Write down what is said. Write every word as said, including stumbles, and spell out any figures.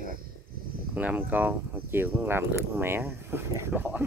Năm con, hồi chiều cũng làm được mẻ.